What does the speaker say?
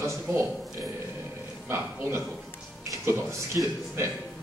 私も、音楽を聴くことが好きでですね。